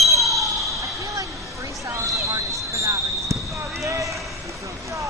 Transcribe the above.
I feel like freestyle is the hardest for that reason.